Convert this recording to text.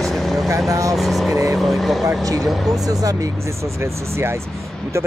Inscrito no meu canal, se inscrevam e compartilham com seus amigos em suas redes sociais. Muito obrigado.